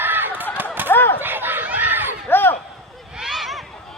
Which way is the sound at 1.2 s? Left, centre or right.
Right.